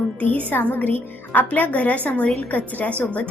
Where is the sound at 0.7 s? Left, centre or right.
Left.